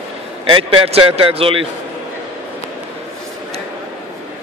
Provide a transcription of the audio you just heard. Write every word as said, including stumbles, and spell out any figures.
Egy perc eltelt, Zoli.